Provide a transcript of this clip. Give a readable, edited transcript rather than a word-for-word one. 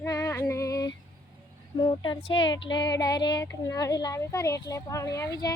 અને મોટર છે એટલે ડાયરેક્ટ નળી લાવી કરી એટલે પાણી આવી જાય.